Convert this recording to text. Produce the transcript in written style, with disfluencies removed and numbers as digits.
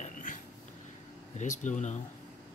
It is blue now.